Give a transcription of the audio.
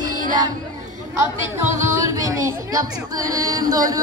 Affet ne olur beni, yaptıklarım doğru.